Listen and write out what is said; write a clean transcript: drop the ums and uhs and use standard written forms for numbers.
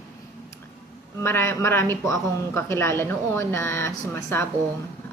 Marami po akong kakilala noon na sumasabong.